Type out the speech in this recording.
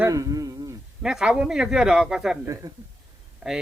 แม่ขาวบ่มีจักเทื่อดอกว่าซั่น